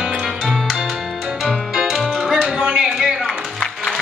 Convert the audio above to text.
Rick going there and lay it on.